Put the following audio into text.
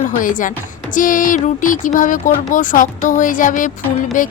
হয়ে যান যে এই রুটি কিভাবে করব, শক্ত হয়ে যাবে, ফুলবে।